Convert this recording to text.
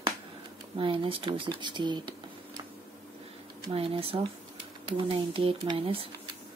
Minus 268 minus of 298 minus.